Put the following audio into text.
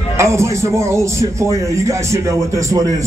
I will play some more old shit for you. You guys should know what this one is.